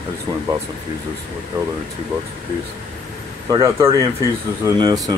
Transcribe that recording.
I just went and bought some fuses. What the hell, they're $2 a piece. So I got 30 infuses in this and